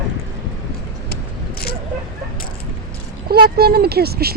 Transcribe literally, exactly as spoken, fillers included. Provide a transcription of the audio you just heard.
Kulaklarını mı kesmişler?